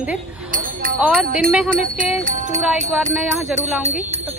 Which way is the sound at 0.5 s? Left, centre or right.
Right.